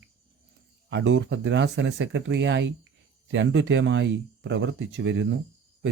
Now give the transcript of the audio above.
അടൂർ ഭദ്രാസന സെക്രട്ടറിയായി 2 ടേമായി പ്രവർത്തിച്ചു വരുന്നു.